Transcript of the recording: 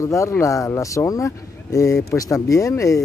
La zona, pues también.